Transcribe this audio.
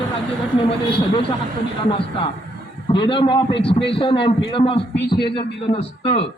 राज्यघटनेमध्ये सभेचा हक्क दिला नसता, freedom of expression and freedom of speech हे जर दिलं नसतं.